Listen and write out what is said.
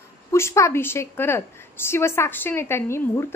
पुष्पाभिषेक करत शिवसाक्षीने त्यांनी मुहूर्त.